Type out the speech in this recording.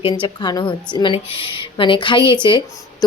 Chicken চাপ খাওয়ানো হচ্ছে, মানে মানে খাইয়েছে। তো।